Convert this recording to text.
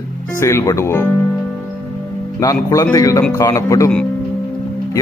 செயல்படுவோம். நான் குழந்தைகளிடம் காணப்படும்.